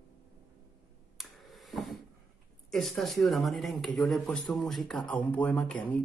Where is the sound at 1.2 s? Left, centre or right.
Centre.